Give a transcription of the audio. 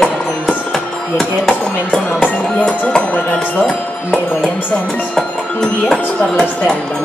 Reis, i aquests comencen el seu viatge carregats d'or, mirra i encens, guiats per l'estel de.